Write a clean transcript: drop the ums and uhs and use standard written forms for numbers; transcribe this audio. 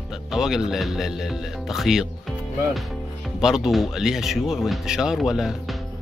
طواقي التخييط مال. برضو ليها شيوع وانتشار ولا؟